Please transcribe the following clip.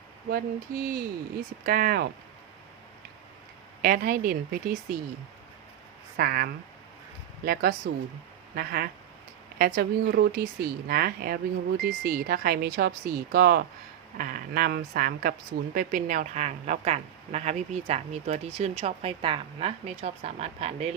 วันที่ 29 แอดให้เด่นไปที่ 4 3 และก็ 0 นะคะ แอดจะวิ่งรูดที่ 4 นะ แอดวิ่งรูดที่ 4 ถ้าใครไม่ชอบ 4 ก็นำ 3 กับ 0 ไปเป็นแนวทางแล้วกันนะคะ พี่ๆจะมีตัวที่ชื่นชอบค่อยตามนะ ไม่ชอบสามารถผ่านได้